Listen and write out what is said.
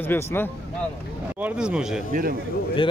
Bersin, a? Bordingizmi уже? Beraman.